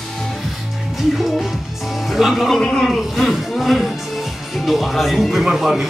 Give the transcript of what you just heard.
Jiho. Aduh. Doa Aduh, memang.